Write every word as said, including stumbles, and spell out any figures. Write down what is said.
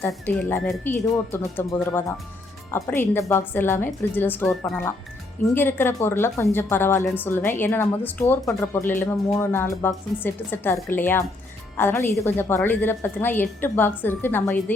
தட்டு எல்லாமே இருக்குது. இது ஒரு தொண்ணூற்றொம்பது ரூபா தான். அப்புறம் இந்த பாக்ஸ் எல்லாமே ஃப்ரிட்ஜில் ஸ்டோர் பண்ணலாம். இங்கே இருக்கிற பொருளை கொஞ்சம் பரவாயில்லன்னு சொல்லுவேன். ஏன்னா நம்ம வந்து ஸ்டோர் பண்ணுற பொருள் எல்லாமே மூணு நாலு பாக்ஸுன்னு செட்டு செட்டாக இருக்குது இல்லையா, அதனால் இது கொஞ்சம் பரவாயில்ல. இதில் பார்த்திங்கன்னா எட்டு பாக்ஸ் இருக்குது. நம்ம இது.